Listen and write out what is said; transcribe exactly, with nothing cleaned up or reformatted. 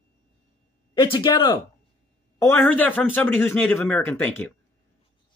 It's a ghetto. Oh, I heard that from somebody who's Native American. Thank you.